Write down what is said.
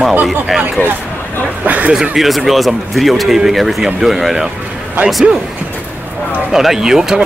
Molly and Coke. He doesn't realize I'm videotaping everything I'm doing right now. I do. No, not you. I'm talking